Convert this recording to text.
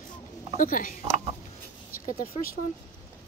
Okay, let's get the first one.